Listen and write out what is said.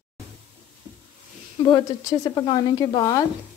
बहुत अच्छे से पकाने के बाद।